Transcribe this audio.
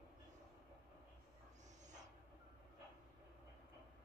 (no speech)